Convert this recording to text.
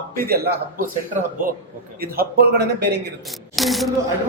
Hub ಇದೆಯಲ್ಲ, ಹಬ್ಬು, centre ಹಬ್ಬು, ಇದು hub ಒಳಗಡೆನೆ ಬೇರಿಂಗ್ ಇರುತ್ತೆ. ಸೊ ಇದ್ರದ್ದು.